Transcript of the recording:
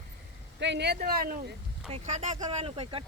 કઈ નેદવાનું, કઈ ખાડા કરવાનું, કઈ.